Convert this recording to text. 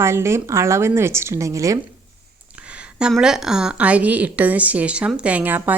പാലിന്റെയും അളവെന്ന് വെച്ചിട്ടുണ്ടെങ്കിൽ നമ്മൾ അരി ഇട്ടതിന് ശേഷം തേങ്ങാപ്പാൽ.